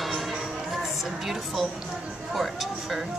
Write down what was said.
It's a beautiful port for